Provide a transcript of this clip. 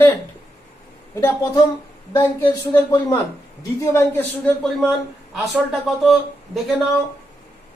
এটা প্রথম ব্যাংকের সুদের পরিমাণ। দ্বিতীয় ব্যাংকের সুদের পরিমাণ, আসলটা কত দেখে নাও।